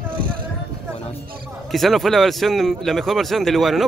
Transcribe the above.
Bueno, quizás no fue la mejor versión del Lugano, ¿no?